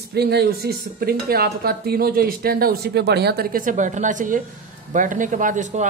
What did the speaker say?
Spring है उसी spring पे आपका तीनों जो स्टैंड है उसी पे बढ़िया तरीके से बैठना चाहिए। बैठने के बाद इसको।